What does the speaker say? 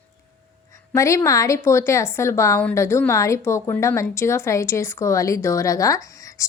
మరి మాడిపోతే అస్సలు బాగుండదు. మాడిపోకుండా మంచిగా ఫ్రై చేసుకోవాలి దోరగా.